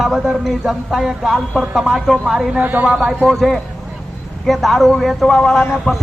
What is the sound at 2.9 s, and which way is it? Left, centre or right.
Speech, centre.